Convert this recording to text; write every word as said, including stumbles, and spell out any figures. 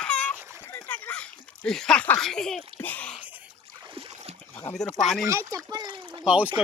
बघा मित्रांनो, पाणी, पाऊस.